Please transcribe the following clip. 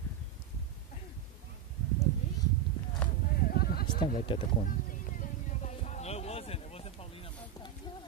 Stand right there at the corner. No, it wasn't. It wasn't Paulina.